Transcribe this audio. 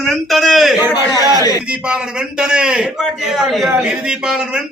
వెంటనే, వీధి దీపాలను వెంటనే, వీధి దీపాలను వెంటనే.